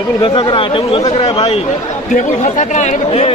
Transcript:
Table घसक रहा है, table घसक रहा है भाई, टेबल घसक रहा है।